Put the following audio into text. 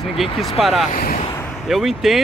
Ninguém quis parar. Eu entendo.